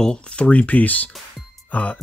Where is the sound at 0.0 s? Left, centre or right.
Centre.